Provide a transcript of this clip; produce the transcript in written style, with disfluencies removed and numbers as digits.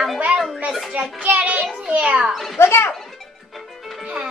Well, mister, get in here. Look out!